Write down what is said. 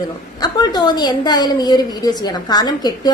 അപ്പോൾ തോന്നി എന്തായാലും ഈ ഒരു വീഡിയോ ചെയ്യണം. കാരണം കെട്ടുക.